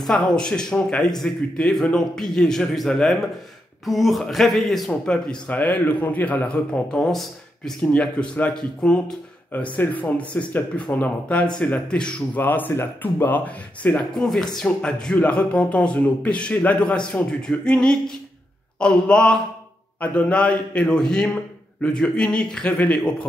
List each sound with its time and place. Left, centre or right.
0.0 s a man's voice: centre
7.1 s speech: centre
7.8 s a man's voice: centre
12.4 s speech: left
13.8 s a man's voice: centre